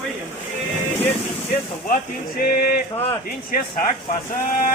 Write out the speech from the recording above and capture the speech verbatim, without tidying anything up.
तीनशे, सव्वा तीनशे, तीनशे साठ, पासष्ट.